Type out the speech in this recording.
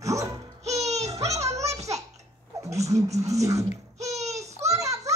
He's putting on lipstick. He's swatting at